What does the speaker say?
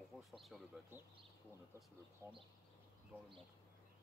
Ressortir le bâton pour ne pas se le prendre dans le menton.